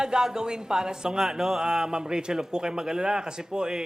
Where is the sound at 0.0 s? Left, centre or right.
Right.